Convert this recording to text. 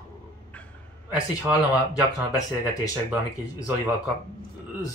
Ezt így hallom gyakran a beszélgetésekben, amik így Zolival.